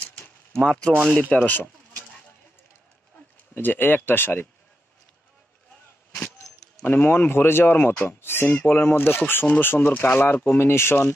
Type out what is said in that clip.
মাত্র অনলি 1300। এই যে এই একটা শাড়ি, মানে মন ভরে যাওয়ার মতো, সিম্পলের মধ্যে খুব সুন্দর সুন্দর কালার কম্বিনেশন।